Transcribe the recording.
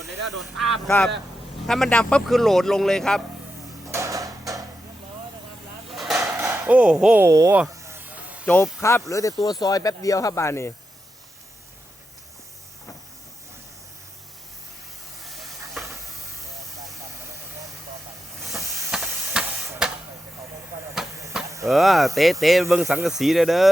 เลยนะโดดตาม ครับ ถ้ามันดังปั๊บคือโหลดลงเลยครับ โอ้โห จบครับ เหลือแต่ตัวซอยแป๊บเดียวครับบานนี้ เออ เตะเตะเบิ่งสังกะสีเด้อเด้